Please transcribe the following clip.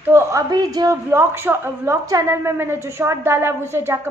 तो अभी जो व्लॉग चैनल में मैंने जो शॉर्ट डाला है उसे जाकर।